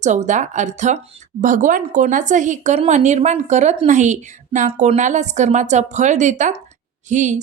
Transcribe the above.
14. अर्थ, भगवान कोणाचंही कर्म निर्माण करत नाही ना कोणालाच कर्माचं फळ देतात. ही.